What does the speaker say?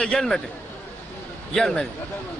Gelmedi. Gelmedi.